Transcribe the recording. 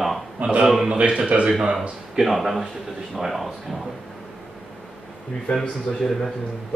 Und also, dann richtet er sich neu aus. Genau, dann richtet er sich neu aus, genau. Inwiefern müssen solche Elemente denn